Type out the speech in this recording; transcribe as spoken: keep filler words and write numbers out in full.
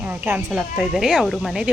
Cancel ಆಗ್ತಾ ಇದ್ದಾರೆ. ಅವರು ಮನೆ.